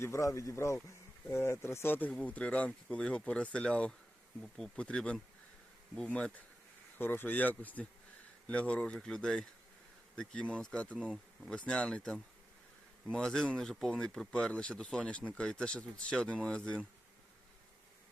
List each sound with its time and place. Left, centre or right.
0.0 s speech: left
2.0 s speech: centre
7.0 s speech: left; by 10.9 s centre
10.9 s speech: centre
11.4 s speech: centre